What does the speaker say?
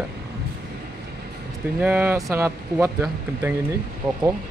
Pastinya sangat kuat ya genteng ini, kokoh.